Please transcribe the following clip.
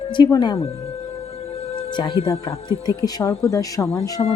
জীবন এমনই, চাহিদা প্রাপ্তির থেকে সর্বদা সমান সমান।